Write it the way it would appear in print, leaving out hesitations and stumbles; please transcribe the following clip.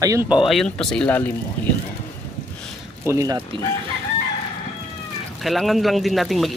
Ayun pa, oh, ayun pa sa ilalim mo. Ayun oh. Kunin natin. Kailangan lang din natin mag